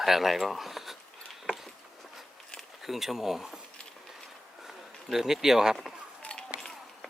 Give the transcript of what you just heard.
อะไรก็ ครึ่งชั่วโมง เดินนิดเดียวครับ